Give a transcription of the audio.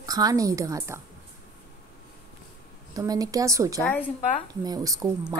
खा नहीं रहा था, तो मैंने क्या सोचा कि मैं उसको।